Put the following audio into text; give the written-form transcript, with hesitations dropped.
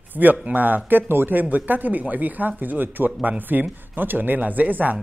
Việc mà kết nối thêm với các thiết bị ngoại vi khác, ví dụ là chuột, bàn phím, nó trở nên là dễ dàng.